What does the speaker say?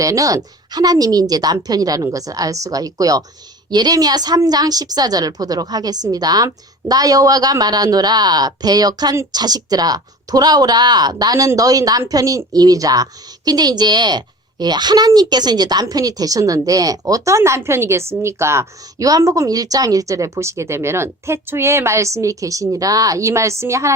는 하나님이 이제 남편이라는 것을 알 수가 있고요. 예레미야 3장 14절을 보도록 하겠습니다. 나 여호와가 말하노라. 배역한 자식들아 돌아오라. 나는 너희 남편이니라. 근데 이제 하나님께서 이제 남편이 되셨는데 어떠한 남편이겠습니까? 요한복음 1장 1절에 보시게 되면은 태초에 말씀이 계시니라. 이 말씀이